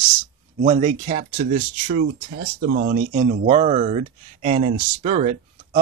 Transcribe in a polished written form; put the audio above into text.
When they kept to this true testimony in word and in spirit.